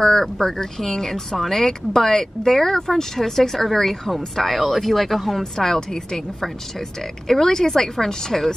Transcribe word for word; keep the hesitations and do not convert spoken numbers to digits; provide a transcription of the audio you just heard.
Burger King and Sonic, but their French toast sticks are very home style if you like a home style tasting French toast stick. It really tastes like French toast.